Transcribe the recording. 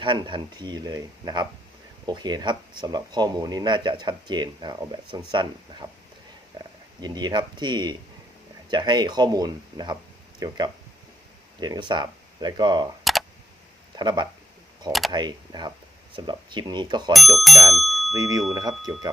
ท่านทันทีเลยนะครับ โอเคนะครับสำหรับข้อมูลนี้น่าจะชัดเจนนะเอาแบบสั้นๆนะครับ ยินดีครับที่ จะให้ข้อมูลนะครับเกี่ยวกับ เหรียญกษาปณ์และก็ ธนบัตรของไทยนะครับสำหรับคลิปนี้ก็ขอจบการรีวิวนะครับเกี่ยวกับ